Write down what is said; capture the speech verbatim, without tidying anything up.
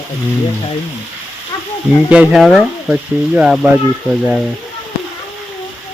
હમ. કે આવે પછી જો આ બાજુ સજાવે.